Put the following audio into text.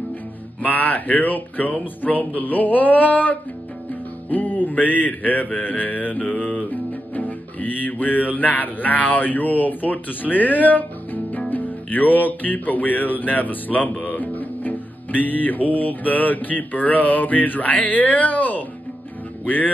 My help comes from the Lord, who made heaven and earth. He will not allow your foot to slip. Your keeper will never slumber. Behold, the keeper of Israel will.